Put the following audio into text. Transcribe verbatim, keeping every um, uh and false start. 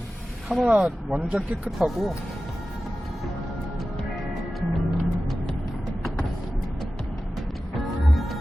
카메라 완전 깨끗하고. 음.